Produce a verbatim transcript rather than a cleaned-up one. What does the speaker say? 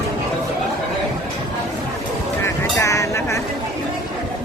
อ่ะอาจารย์นะคะ